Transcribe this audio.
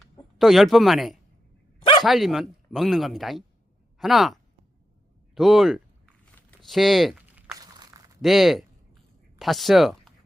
또 10번 만에 살리면 먹는 겁니다. 하나, 둘, 셋, 넷, 다섯.